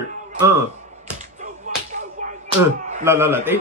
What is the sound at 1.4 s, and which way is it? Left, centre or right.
Whip, centre.